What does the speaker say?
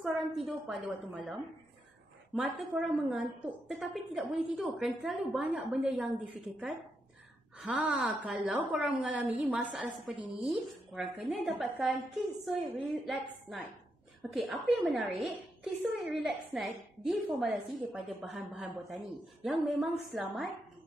Korang tidur pada waktu malam, mata korang mengantuk tetapi tidak boleh tidur kerana terlalu banyak benda yang difikirkan? Ha, kalau korang mengalami masalah seperti ini, korang kena dapatkan Kitsui Relax Night. Okey, apa yang menarik, Kitsui Relax Night diformulasi daripada bahan-bahan botani yang memang selamat.